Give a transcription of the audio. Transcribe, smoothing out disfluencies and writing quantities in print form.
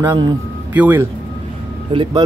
Ng fuel. Relief valve.